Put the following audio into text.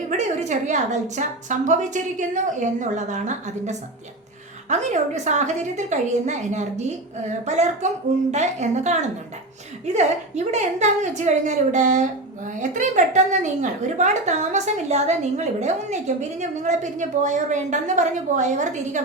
ഇവിടെ ഒരു ചെറിയ അകൽച്ച സംഭവിച്ചിരിക്കുന്നു എന്നുള്ളതാണ് അതിന്റെ സത്യം. അങ്ങനെ ഒരു സാഹചര്യത്തിൽ കഴിയുന്ന എനർജി പലർക്കും ഉണ്ട് എന്ന് കാണുന്നുണ്ട്. ഇത് ഇവിടെ എന്താണെന്ന് വെച്ച് കഴിഞ്ഞാൽ ഇവിടെ എത്രയും പെട്ടെന്ന് നിങ്ങൾ ഒരുപാട് താമസമില്ലാതെ നിങ്ങൾ ഇവിടെ ഒന്നിക്കും. നിങ്ങളെ പിരിഞ്ഞു പോയവർ, വേണ്ടെന്ന് പറഞ്ഞു പോയവർ തിരികെ.